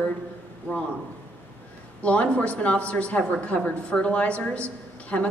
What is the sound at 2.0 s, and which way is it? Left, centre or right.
A woman's voice, left.